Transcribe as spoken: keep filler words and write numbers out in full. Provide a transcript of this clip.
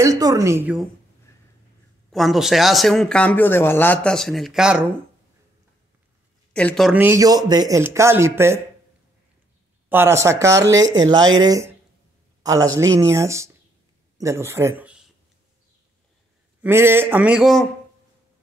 El tornillo, cuando se hace un cambio de balatas en el carro, el tornillo del caliper para sacarle el aire a las líneas de los frenos. Mire, amigo.